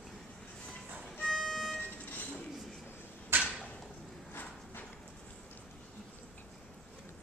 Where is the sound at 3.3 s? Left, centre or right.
Right.